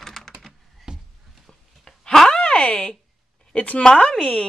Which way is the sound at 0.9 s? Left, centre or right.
Centre.